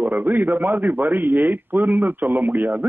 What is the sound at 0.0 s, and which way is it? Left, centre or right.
A man's voice, right.